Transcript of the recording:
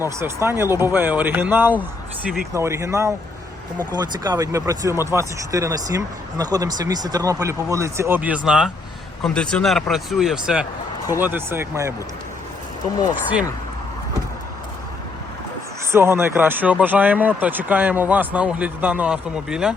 Все в стані, лобове оригінал, всі вікна оригінал. Кому кого цікавить, ми працюємо 24 на 7. Знаходимося в місті Тернополі по вулиці Об'їзна. Кондиціонер працює, все холодить, все як має бути. Тому всім всього найкращого бажаємо та чекаємо вас на огляді даного автомобіля.